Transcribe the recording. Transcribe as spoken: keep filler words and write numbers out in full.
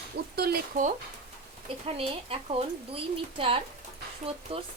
উত্তর লেখো। এখানে এখন দুই মিটার সত্তর।